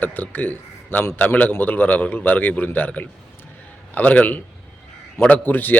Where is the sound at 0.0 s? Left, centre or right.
Left.